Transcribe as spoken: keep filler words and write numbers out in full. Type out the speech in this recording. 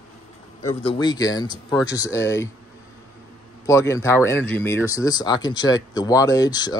Over the weekend, purchase a plug-in power energy meter. So this, I can check the wattage.